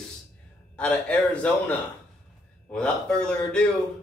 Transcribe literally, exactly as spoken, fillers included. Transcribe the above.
Out of Arizona. Without further ado,